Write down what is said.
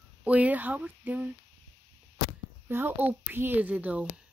Wait, how much damage? How OP is it though?